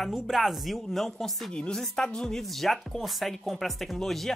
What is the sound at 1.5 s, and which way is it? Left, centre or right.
Speech, left.